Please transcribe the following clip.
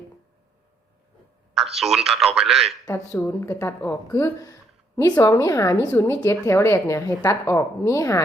ตัดศูนย์ตัดออกไปเลย ตัดศูนย์ก็ตัดออกคือ มีสองมีห้ามีศูนย์มีเจ็ดแถวแรกเนี่ยให้ตัดออกมีห้า